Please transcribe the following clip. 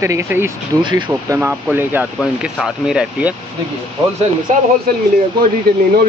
तरीके से इस दूसरी शॉप पे मैं आपको लेके आ चुका हूँ, इनके साथ में ही रहती है। देखिए होलसेल में सब होलसेल मिलेगा, कोई रिटेल नहीं, नो।